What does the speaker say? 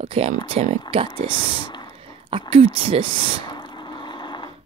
Okay, I'm a Timmy. Got this. I got this.